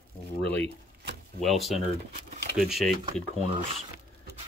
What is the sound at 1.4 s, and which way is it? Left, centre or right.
Speech, centre.